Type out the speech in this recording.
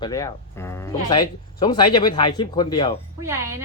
ไปแล้ว สงสัยจะไปถ่ายคลิปคนเดียว ผู้ใหญ่